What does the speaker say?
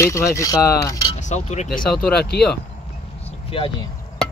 Vai ficar nessa altura aqui. Nessa altura aqui, ó. Fiadinha.